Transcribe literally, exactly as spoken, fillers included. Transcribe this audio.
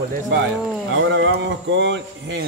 Vaya, ahora vamos con Henry.